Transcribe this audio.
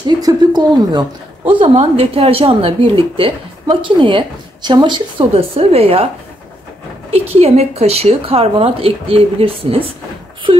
Köpük olmuyor. O zaman deterjanla birlikte makineye çamaşır sodası veya 2 yemek kaşığı karbonat ekleyebilirsiniz. Suyu